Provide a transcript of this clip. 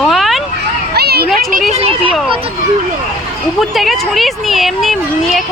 রোহান, ধুলো ছুড়িস নি প্রিয়, উপর থেকে ছুড়িস নি, এমনি নিয়ে।